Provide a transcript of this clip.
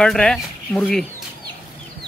रहा है मुर्गी।